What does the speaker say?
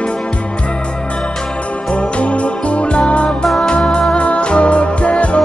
O upu lava o te.